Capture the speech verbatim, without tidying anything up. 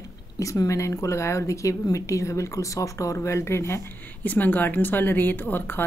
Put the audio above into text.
इसमें मैंने इनको लगाया और देखिए मिट्टी जो है बिल्कुल सॉफ्ट और वेल ड्रेन है। इसमें गार्डन सॉइल, रेत और खाद।